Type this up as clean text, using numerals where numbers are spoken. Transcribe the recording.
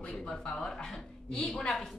Quick, por favor. Y una pijita.